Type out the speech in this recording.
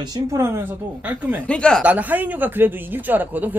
심플하면서도 깔끔해. 그러니까 나는 하이뉴가 그래도 이길 줄 알았거든.